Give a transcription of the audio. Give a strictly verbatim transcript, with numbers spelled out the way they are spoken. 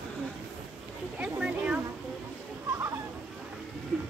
Ich esse mein Erbsen.